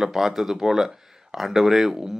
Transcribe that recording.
பார்த்தது போல ஆண்டவரே.